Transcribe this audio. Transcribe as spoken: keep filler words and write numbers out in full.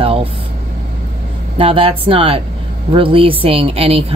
Now that's not releasing any kind.